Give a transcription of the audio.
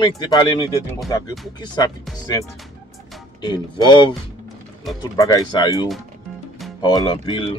Ki te pale m, li te di m konsa ke poukisa 50 Cent involve nan tout bagay sa yo, pawòl anpil.